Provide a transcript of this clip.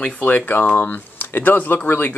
Flick. It does look really good.